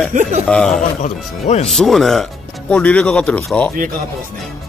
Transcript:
はい。数もすごいね。すごいね。これリレーかかってるんですか？リレーかかってますね。